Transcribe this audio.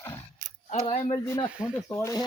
આ રાયમલજીના ખૂંટ સોડે.